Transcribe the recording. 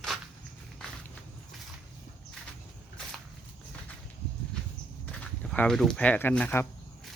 จะพาไปดูแพะกันนะครับ